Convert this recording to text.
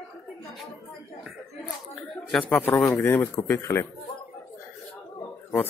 Сейчас попробуем где-нибудь купить хлеб. Вот.